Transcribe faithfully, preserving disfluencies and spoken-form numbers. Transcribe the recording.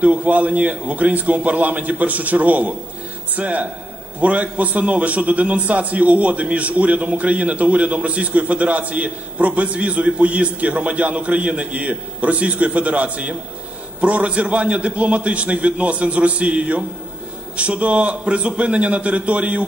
Ухвалені в українському парламенті першочергово. Це проект постанови щодо денонсації угоди між урядом України та урядом Російської Федерації про безвізові поїздки громадян України і Російської Федерації, про розірвання дипломатичних відносин з Росією, щодо призупинення на території